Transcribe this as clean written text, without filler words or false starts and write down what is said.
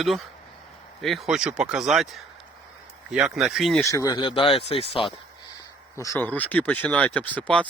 І хочу показати, як на фініші виглядає цей сад. Ну що, грушки починають обсипатися.